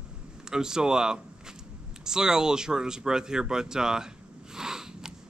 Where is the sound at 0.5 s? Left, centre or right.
Centre.